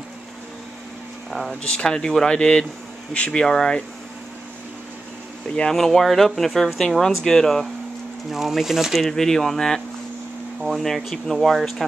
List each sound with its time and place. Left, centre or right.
1.5 s speech: left
5.7 s speech: centre
8.3 s speech: centre
9.0 s speech: centre